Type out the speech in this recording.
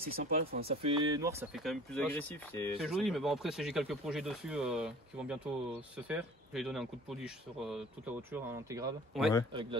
C'est sympa, enfin, ça fait noir, ça fait quand même plus agressif. C'est joli, mais bon après j'ai quelques projets dessus qui vont bientôt se faire. Je vais donner un coup de polish sur toute la voiture en intégrale. Avec de la